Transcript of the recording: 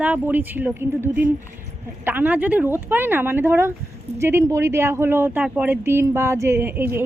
বড়ি ছিল, কিন্তু দুদিন টানা যদি রোদ পায় না, মানে ধরো যেদিন বড়ি দেওয়া হলো তারপরের দিন বা যে এই।